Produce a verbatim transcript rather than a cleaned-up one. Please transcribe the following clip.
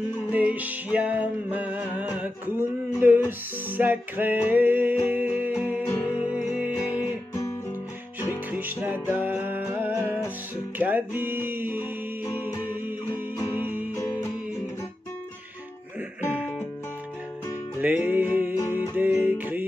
Et Shyama Kund sacré, Shri Krishna Das Kavi. Les décrits.